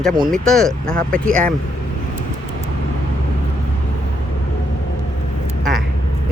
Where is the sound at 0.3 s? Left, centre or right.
Centre.